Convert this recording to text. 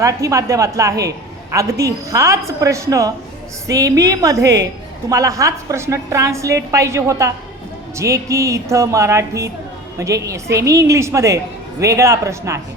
मराठी माध्यमातला आहे. अगदी हाच प्रश्न सेमीमध्ये तुम्हाला हाच प्रश्न ट्रान्सलेट पाहिजे होता, जे की इथं मराठीत म्हणजे सेमी इंग्लिशमध्ये वेगळा प्रश्न आहे.